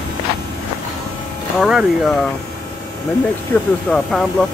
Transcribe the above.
Alrighty, my next trip is Pine Bluff,